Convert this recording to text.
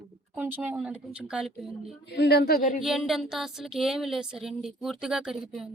కొంచెమే ఉన్నది, కొంచెం కాలిపోయింది. ఎండంతా అసలు ఏమి లేదు సార్, ఎండి పూర్తిగా కరిగిపోయింది.